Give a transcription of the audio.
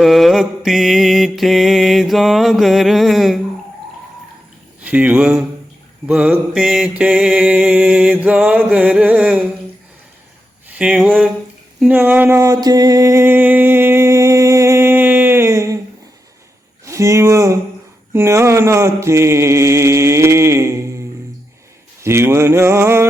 भक्तीचे जागर, शिव भक्तीचे जागर, शिव ज्ञानाचे, शिव ज्ञानाचे, शिवज्ञान.